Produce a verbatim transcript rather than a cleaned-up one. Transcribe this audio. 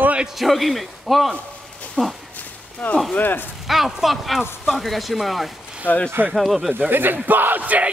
Hold on, it's choking me. Hold on. Fuck. Oh, man. Ow, fuck, ow, fuck, I got shit in my eye. Uh, there's kind of a little bit of dirt. This is bullshit!